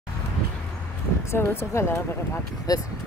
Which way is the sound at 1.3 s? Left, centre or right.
Left.